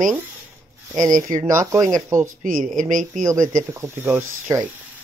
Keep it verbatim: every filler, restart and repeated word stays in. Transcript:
And if you're not going at full speed, it may be a little bit difficult to go straight.